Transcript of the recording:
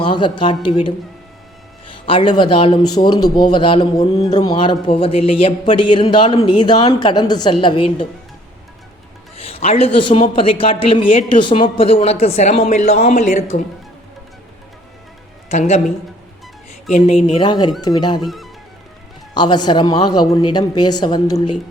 காட்டிவிடும். அழுவதாலும் சோர்ந்து போவதாலும் ஒன்றும் மாறப்போவதில்லை. எப்படி இருந்தாலும் நீதான் கடந்து செல்ல வேண்டும். அழுது சுமப்பதை காட்டிலும் ஏற்று சுமப்பது உனக்கு சிரமம் இல்லாமல் இருக்கும். தங்கமே, என்னை நிராகரித்து விடாதே. அவசரமாக உன்னிடம் பேச வந்துள்ளேன்.